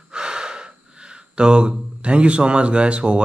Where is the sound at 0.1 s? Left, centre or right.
Right.